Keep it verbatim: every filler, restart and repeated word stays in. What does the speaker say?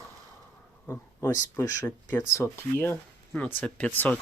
Ось пише п'ятсот Е. Ну, це п'ятсот.